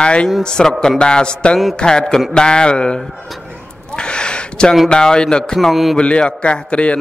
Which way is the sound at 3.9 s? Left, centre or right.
Centre.